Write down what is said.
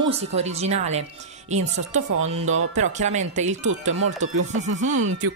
Musica originale in sottofondo, però chiaramente il tutto è molto più